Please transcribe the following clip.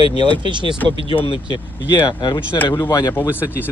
Електричні склопідйомники, є ручне регулювання по висоті.